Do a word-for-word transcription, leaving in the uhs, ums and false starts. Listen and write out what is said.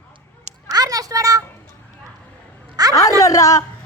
ஆறு நஷ்டம் வாடா. ஆறுடா.